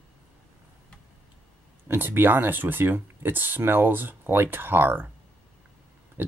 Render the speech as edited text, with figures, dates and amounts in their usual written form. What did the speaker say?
And to be honest with you, it smells like tar. It